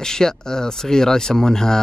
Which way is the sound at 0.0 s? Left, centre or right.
Left.